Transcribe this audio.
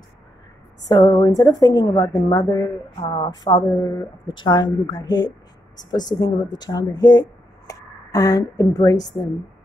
So instead of thinking about the mother, father of the child who got hit, you're supposed to think about the child that hit and embrace them.